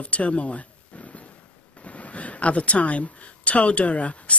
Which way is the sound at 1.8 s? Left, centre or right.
Left.